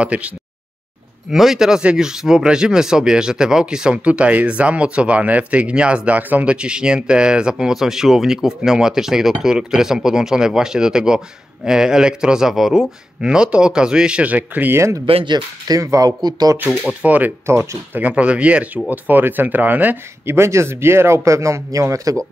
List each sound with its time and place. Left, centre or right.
0.0 s speech: right
1.3 s speech: centre
4.0 s speech: right
6.5 s speech: centre
14.7 s speech: right
15.7 s speech: right
17.0 s speech: right
20.3 s speech: right